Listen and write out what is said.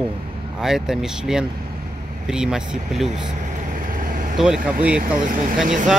А это Michelin Primacy Plus. Только выехал из вулканизации.